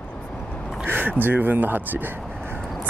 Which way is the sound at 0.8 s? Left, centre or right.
Right.